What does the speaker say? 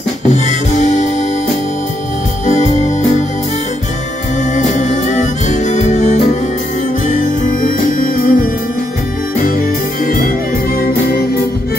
(no speech)